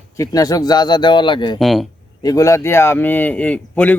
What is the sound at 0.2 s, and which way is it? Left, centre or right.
Speech, centre.